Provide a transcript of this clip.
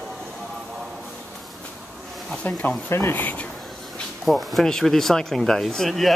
I think I'm finished. What, finished with your cycling days? Yeah.